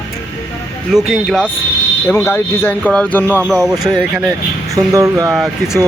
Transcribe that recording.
Looking glass এবং গাড়ির design করার জন্য আমরা অবশ্যই এখানে সুন্দর কিছু।